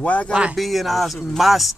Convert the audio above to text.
Why I gotta be in my